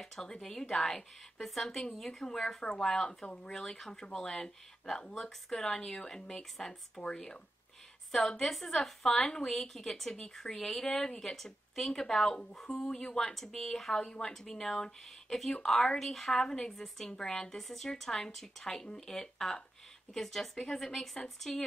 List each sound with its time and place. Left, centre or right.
0.2 s speech: centre
8.3 s speech: centre
10.9 s speech: left
11.1 s speech: centre
17.2 s speech: centre
17.6 s speech: centre